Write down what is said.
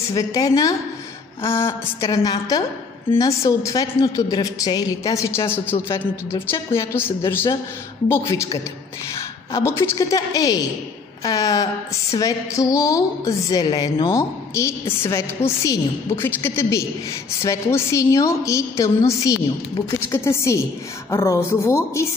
Засветена страната на съответното дръвче или тази част от съответното дръвче, която съдържа буквичката. А буквичката A светло-зелено и светло-синьо. Буквичката B светло-синьо и тъмно-синьо. Буквичката C розово и